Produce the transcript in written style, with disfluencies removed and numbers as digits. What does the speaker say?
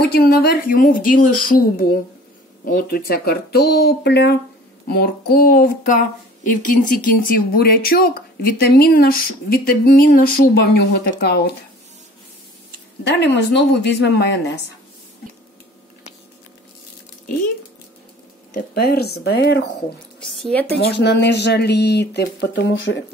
Потім наверх йому вділи шубу. От оця картопля, морковка і в кінці кінців бурячок, вітамінна шуба в нього така от. Далі ми знову візьмемо майонез. І тепер зверху Сеточку. Можна не жаліти, тому що.